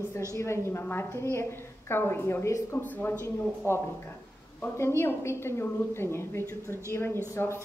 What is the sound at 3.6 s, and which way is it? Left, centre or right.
Speech, left.